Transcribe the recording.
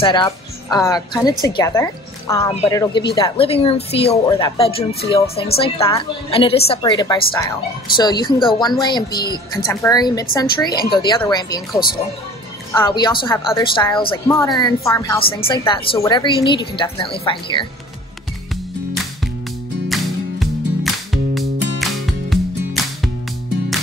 Set up kind of together, but it'll give you that living room feel or that bedroom feel, things like that. And it is separated by style. So you can go one way and be contemporary mid-century and go the other way and be in coastal. We also have other styles like modern, farmhouse, things like that. So whatever you need, you can definitely find here.